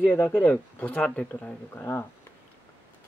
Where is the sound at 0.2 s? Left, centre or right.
Left.